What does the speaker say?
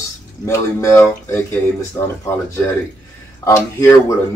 Melle Mel, aka Mr. Unapologetic. I'm here with